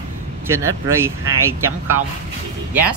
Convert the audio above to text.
Trên Esprit 2.0. Giá.